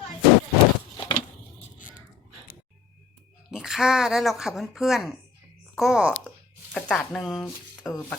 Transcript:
นี่ค่ะได้แล้วค่ะเพื่อนๆ ก็ กระจาดหนึ่งบัก